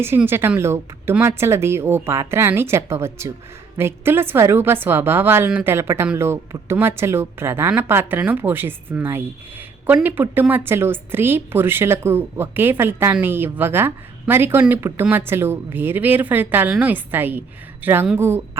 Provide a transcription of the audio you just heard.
విశ్లేషించటంలో పుట్టుమచ్చలది ఓ పాత్ర అని చెప్పవచ్చు. వ్యక్తుల స్వరూప స్వభావాలను తెలపటంలో పుట్టుమచ్చలు ప్రధాన పాత్రను పోషిస్తున్నాయి. కొన్ని పుట్టుమచ్చలు స్త్రీ పురుషులకు ఒకే ఫలితాన్ని ఇవ్వగా మరికొన్ని పుట్టుమచ్చలు వేరువేరు ఫలితాలను ఇస్తాయి. రంగు,